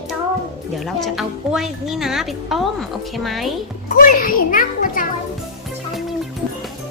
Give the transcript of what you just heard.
ต้ม เดี๋ยวเราจะเอากล้วยนี่นะไปต้ม โอเคไหม กล้วยเห็นน่ากลัวจัง